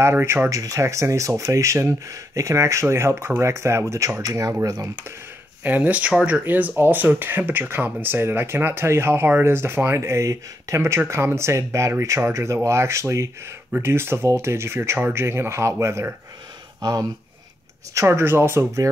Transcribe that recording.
Battery charger detects any sulphation, it can actually help correct that with the charging algorithm. And this charger is also temperature compensated. I cannot tell you how hard it is to find a temperature compensated battery charger that will actually reduce the voltage if you're charging in a hot weather. This charger is also